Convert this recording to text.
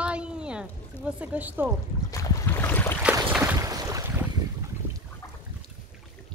Joinha, se você gostou.